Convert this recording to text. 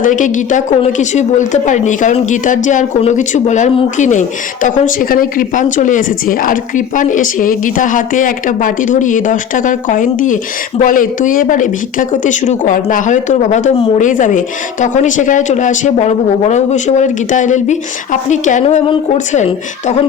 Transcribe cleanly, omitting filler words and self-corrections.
তাদেরকে গীতা কোনো কিছুই বলতে পারেনি, কারণ গীতার যে আর কোনো কিছু বলার মুখই নেই। তখন সেখানে কৃপান চলে এসেছে, আর কৃপান এসে গীতার হাতে একটা বাটি ধরিয়ে 10 টাকার কয়েন দিয়ে বলে, তুই এবারে ভিক্ষা করতে শুরু কর, না হলে তোর বাবা তো মরে যাবে। তখনই সেখানে চলে আসে বড়বাবু। বড়বাবু এসে বলেন, গীতা এলএলবি, আপনি কেন এমন করছেন? তখন।